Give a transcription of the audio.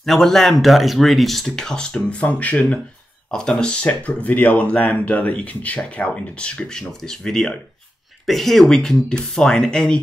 Now a Lambda is really just a custom function. I've done a separate video on Lambda that you can check out in the description of this video. But here we can define any